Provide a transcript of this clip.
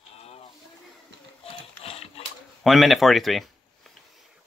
1 minute 43.